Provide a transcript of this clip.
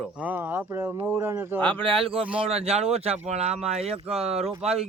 હા, આપણે મવડાને તો આપણે હાલકો મોવડા ઝાડ ઓછા, પણ આમાં એક રોપ આવી.